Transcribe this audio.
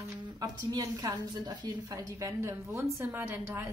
optimieren kann, sind auf jeden Fall die Wände im Wohnzimmer, denn da